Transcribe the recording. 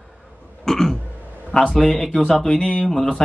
Ashley EQ1 ini menurut saya.